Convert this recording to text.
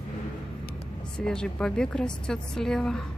Свежий побег растет слева.